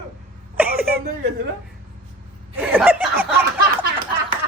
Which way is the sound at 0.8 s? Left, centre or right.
Right.